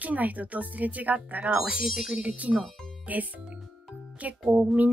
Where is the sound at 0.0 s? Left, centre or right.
Right.